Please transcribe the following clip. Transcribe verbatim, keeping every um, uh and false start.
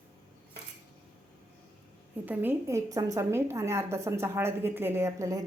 इथं मी एक चमचा मीठ आणि अर्धा चमचा हळद घेतलेले आहे आपल्याला हे.